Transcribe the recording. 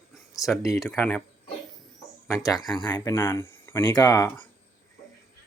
สวัสดีทุกท่านครับ หลังจากห่างหายไปนาน วันนี้ก็